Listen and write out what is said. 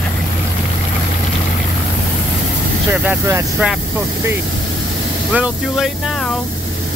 Sure if that's where that strap's supposed to be. A little too late now.